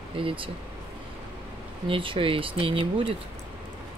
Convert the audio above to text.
Видите? Ничего ей с ней не будет.